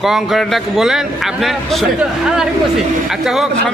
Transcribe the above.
কংক্রিটটা বলেন আপনি। আচ্ছা হোক।